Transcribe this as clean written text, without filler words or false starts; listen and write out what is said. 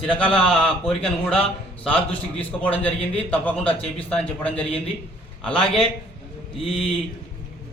చిరకాల కోరికను కూడా సార్ దృష్టికి తీసుకుపోవడం జరిగింది. తప్పకుండా చేపిస్తా అని చెప్పడం జరిగింది. అలాగే ఈ